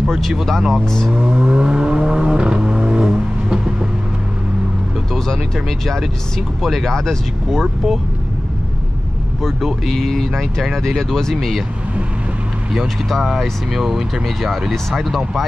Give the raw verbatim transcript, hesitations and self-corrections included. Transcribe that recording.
Esportivo da Nox. Eu tô usando um intermediário de cinco polegadas de corpo por do, e na interna dele é duas e meia. E onde que tá esse meu intermediário? Ele sai do downpipe.